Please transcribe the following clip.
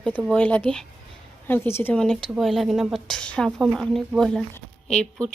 তো ভয় লাগে, আর কিছু তেমন একটা ভয় লাগে না, বাট সাপ আমার অনেক ভয় লাগে। এই।